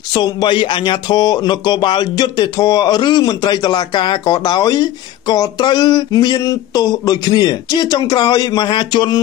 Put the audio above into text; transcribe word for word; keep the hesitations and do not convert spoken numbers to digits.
សូម្បីអាជ្ញាធរនគរបាលយុត្តិធម៌ឬមន្ត្រីតុលាការក៏ដោយ ក៏ត្រូវមានទោសដូចគ្នា។ ជាចុងក្រោយ មហាជន